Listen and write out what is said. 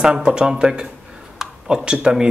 Sam początek odczyta mi.